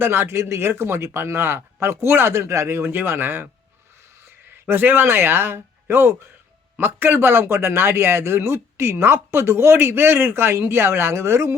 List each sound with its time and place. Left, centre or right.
0.0 s a man's voice: right
4.7 s a man's voice: right